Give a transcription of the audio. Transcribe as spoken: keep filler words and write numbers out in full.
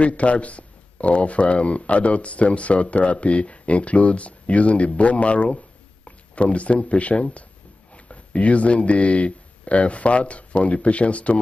Three types of um, adult stem cell therapy includes using the bone marrow from the same patient, using the uh, fat from the patient's stomach.